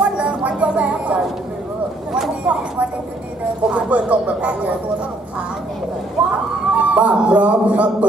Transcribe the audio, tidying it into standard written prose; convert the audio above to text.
เลยวันนี้ วันดีวันดีคืนดีเดิน ผมเปิดกล่องแบบนั้นไง ตัวเท่ารองเท้า ป้าพร้อมครับ